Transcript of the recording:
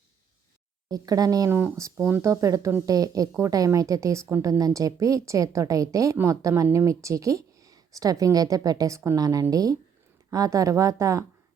ఇక్కడ నేను స్పూన్తో పెడుతుంటే ఎక్కువ టైం అయితే తీసుకుంటుందని చెప్పి చేత్తోటైతే మొత్తం అన్ని మిర్చికి స్టఫింగ్ అయితే పెట్టేసుకున్నానండి. ఆ తర్వాత.